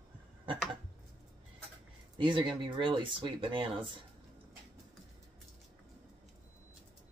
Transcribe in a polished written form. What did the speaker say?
These are going to be really sweet bananas.